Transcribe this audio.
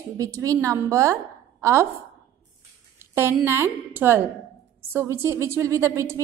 Between number of 10 and 12. So which will be the between?